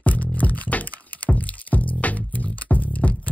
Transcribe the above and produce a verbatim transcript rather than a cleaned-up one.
(no speech)